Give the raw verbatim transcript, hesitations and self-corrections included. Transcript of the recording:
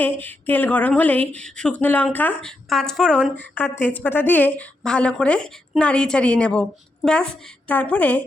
তেল গরম হলেই শুকনো লঙ্কা, পাঁচফোড়ন আর তেজপাতা দিয়ে ভালো করে নাড়িয়ে চাড়িয়ে নেব। ব্যাস, তারপরে।